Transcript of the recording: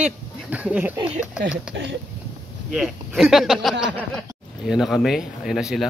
Yeah. Ayan na kami. Ayan na sila.